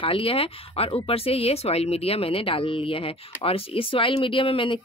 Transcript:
लिया है और ऊपर से ये सॉइल मीडिया मैंने डाल लिया है। और इस सॉइल मीडिया में मैंने